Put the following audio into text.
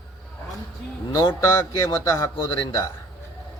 ನೋಟಾಕ್ಕೆ ಮತ ಹಾಕೋದ್ರಿಂದ.